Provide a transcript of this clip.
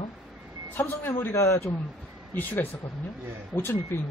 삼성 메모리가 좀 이슈가 있었거든요. 예. 5600인가?